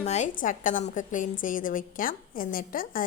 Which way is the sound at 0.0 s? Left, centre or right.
Left.